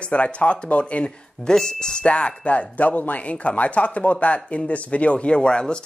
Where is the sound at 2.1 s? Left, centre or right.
Left.